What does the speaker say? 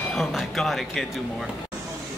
Oh my god, I can't do more.